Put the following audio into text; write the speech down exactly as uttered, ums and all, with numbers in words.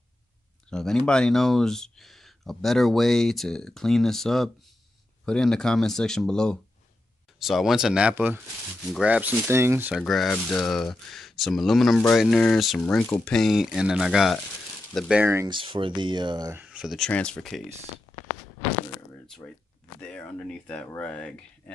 So if anybody knows a better way to clean this up, put it in the comment section below. So I went to Napa and grabbed some things. I grabbed uh, some aluminum brightener, some wrinkle paint, and then I got the bearings for the uh, for the transfer case. It's right there underneath that rag.